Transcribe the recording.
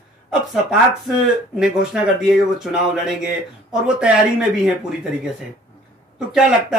अब सपाक्स ने घोषणा कर दी है कि वो चुनाव लड़ेंगे और वो तैयारी में भी हैं पूरी तरीके से, तो क्या लगता